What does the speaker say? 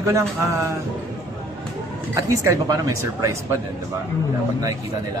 Ko lang, at least kahit pa paano may surprise pa din, di ba? Na pag nakikita nila.